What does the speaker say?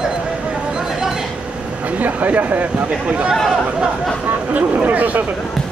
いや、早い早い。鍋っぽいが。